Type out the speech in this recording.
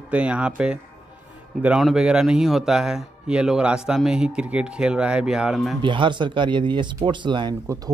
तो यहाँ पे ग्राउंड वगैरह नहीं होता है, ये लोग रास्ता में ही क्रिकेट खेल रहा है बिहार में। बिहार सरकार यदि स्पोर्ट्स लाइन को।